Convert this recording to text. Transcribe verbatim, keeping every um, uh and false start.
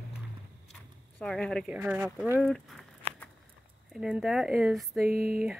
Sorry, I had to get her out the road. And then that is the